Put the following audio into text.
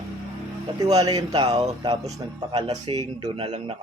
Katiwala yung tao, tapos nagpakalasing, doon na lang.